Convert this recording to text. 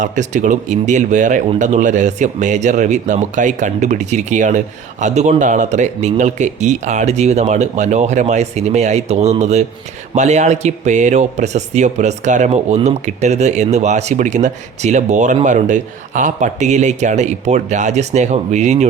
ആർട്ടിസ്റ്റുകളും ഇന്ത്യയിൽ വേറെ ഉണ്ടെന്നുള്ള രഹസ്യം മേജർ രവി നമുക്കായി കണ്ടുപിടിച്ചിരിക്കുകയാണ്. അതുകൊണ്ടാണത്രേ നിങ്ങൾക്ക് ഈ ആടുജീവിതമാണ് മനോഹരമായ സിനിമയായി തോന്നുന്നത്. മലയാളിക്ക് പേരോ പ്രശസ്തിയോ പുരസ്കാരമോ ഒന്നും കിട്ടരുത് എന്ന് വാശി പിടിക്കുന്ന ചില ബോറന്മാരുണ്ട്. ആ പട്ടികയിലേക്കാണ് ഇപ്പോൾ രാജ്യസ്നേഹം വിഴിഞ്ഞു.